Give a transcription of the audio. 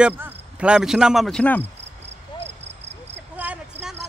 ផ្លែមួយឆ្នាំអត់មួយឆ្នាំ ផ្លែមួយឆ្នាំ។